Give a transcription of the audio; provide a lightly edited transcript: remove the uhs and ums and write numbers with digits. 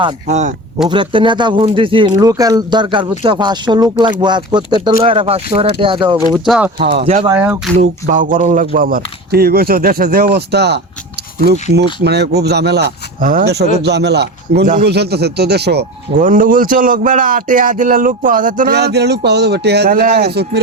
হ্যাঁ। উপরে তো নেতা ফোন দিছি, লোকাল দরকার বুঝছো, 500 লোক লাগবো, আর প্রত্যেকটা লোকের 500 করে টাকা দেওয়া হবো বুঝছো। হ্যাঁ। যে ভাই হোক লোক বাউ করন লাগবো আমার। ঠিক হইছো, দেশে যে অবস্থা, লোক মুখ মানে খুব ঝামেলা। হ্যাঁ? দেশ খুব ঝামেলা, গন্ডগোল চলতেছে তো দেশ। গন্ডগোল চলক বেড়া, টেয়া দিলে লোক পাওয়া যেত না। টেহা দিলে লোক পাওয়া যাবে, টেহা দিলে তাহলে? চোখ।